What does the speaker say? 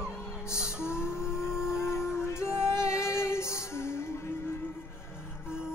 Someday soon.